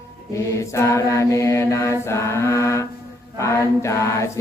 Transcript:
Tisaraṇena saha pañca